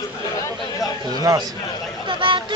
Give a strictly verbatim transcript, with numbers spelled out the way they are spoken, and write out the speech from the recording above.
Zna se.